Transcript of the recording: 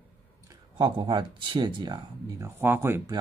画国画切记啊，你的花卉不要。